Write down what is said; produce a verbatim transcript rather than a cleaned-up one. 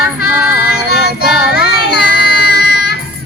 ಹಾರಧವಳ.